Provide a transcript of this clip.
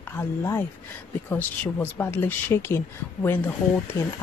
her life because she was badly shaken when the whole thing